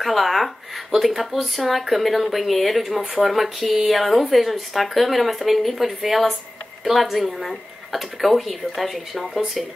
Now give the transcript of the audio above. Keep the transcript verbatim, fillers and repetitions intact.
Lá, vou tentar posicionar a câmera no banheiro de uma forma que ela não veja onde está a câmera, mas também ninguém pode ver ela peladinha, né? Até porque é horrível, tá, gente? Não aconselho.